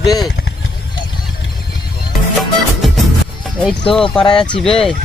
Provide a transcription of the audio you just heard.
বে? এই তো পাড়ায় আছি বে।